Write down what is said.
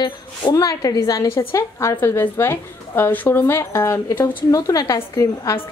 অন্য একটা ডিজাইন এসেছে RFL best by শোরুমে। এটা হচ্ছে নতুন একটা আইসক্রিম।